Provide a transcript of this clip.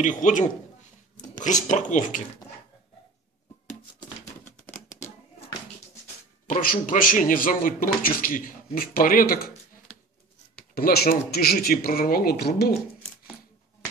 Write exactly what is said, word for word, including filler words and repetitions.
Переходим к распаковке. Прошу прощения за мой творческий беспорядок. В нашем общежитии прорвало трубу.